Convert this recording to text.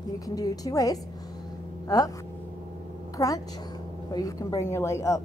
You can do two ways. Up, crunch, or you can bring your leg up.